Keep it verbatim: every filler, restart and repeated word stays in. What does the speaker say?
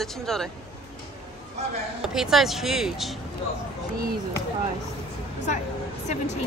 친절해. The pizza is huge. Jesus Christ. It was like seventeen.